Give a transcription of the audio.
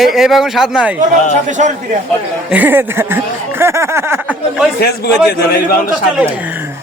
এই বাগুন স্বাদ নাই। ওই ফেসবুকে দিয়ে দেন, এই বাংলা স্বাদ নাই।